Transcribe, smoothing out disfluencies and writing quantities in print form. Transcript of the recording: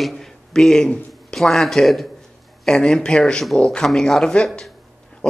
Being planted and imperishable coming out of it?